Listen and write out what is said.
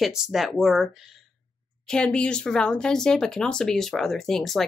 Kits that can be used for Valentine's Day, but can also be used for other things. Like